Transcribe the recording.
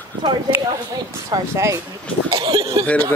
Tarjay all the way. Tarjay. Hit it.